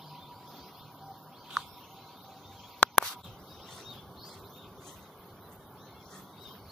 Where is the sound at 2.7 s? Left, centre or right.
Centre.